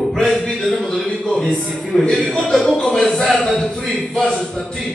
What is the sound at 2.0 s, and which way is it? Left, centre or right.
A man's voice, centre.